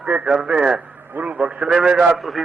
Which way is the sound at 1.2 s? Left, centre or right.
Right.